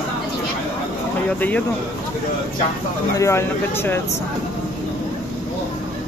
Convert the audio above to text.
А я доеду. Он реально качается.